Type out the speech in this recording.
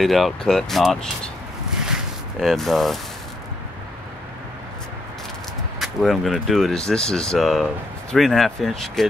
Laid out, cut, notched, and the way I'm going to do it is this is a 3.5 inch